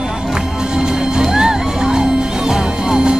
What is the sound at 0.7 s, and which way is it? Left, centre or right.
Music, right.